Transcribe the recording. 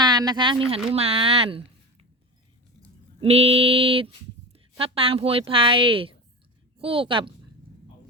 านนะคะ มีหนุมาน มี พระปางโพยภัย คู่กับ